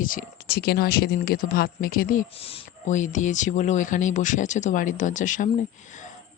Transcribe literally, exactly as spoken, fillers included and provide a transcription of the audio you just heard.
Chicken হয় সেদিনকে তো ভাত মেখে দিই, ওই দিয়েছি বলে ও এখানেই বসে আছে তো বাড়ির দরজার সামনে।